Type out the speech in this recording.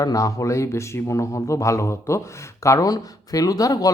না হলেই বেশি মনে হতো ভালো হতো, কারণ ফেলুদার।